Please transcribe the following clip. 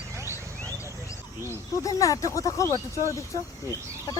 তোদের না একটা কথা খবর, একটু চলো দেখছো। একটা।